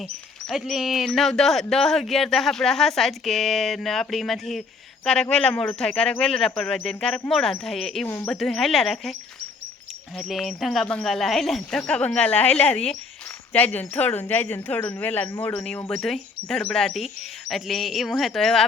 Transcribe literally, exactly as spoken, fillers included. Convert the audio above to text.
એટલે નવ દહ દહ અગિયાર તો આપણા હાસા જ કે ને આપણી એમાંથી કારક વહેલા મોડું થાય, કારક વહેલા પડવા જાય ને કારક મોડા થાય, એવું બધું હાલ્યા રાખે. એટલે ધંગા બંગાલા હાલ્યા, ધક્કા બંગાલા હાલ્યા રહીએ, જાજુ ને થોડું ને જાજુ ને થોડું ને વહેલા ને મોડું ને એવું બધું ધડબડાટી. એટલે એવું હે તો હવે.